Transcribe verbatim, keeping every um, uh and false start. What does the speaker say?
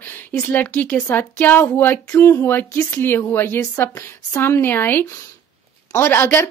इस लड़की के साथ क्या हुआ, क्यों हुआ, किस लिए हुआ, ये सब सामने आए। और अगर।